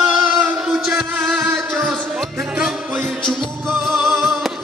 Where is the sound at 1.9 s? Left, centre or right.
Centre.